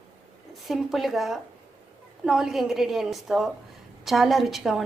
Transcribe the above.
సింపుల్గా 4 ఇంగ్రీడియంట్స్తో చాలా రుచిగా.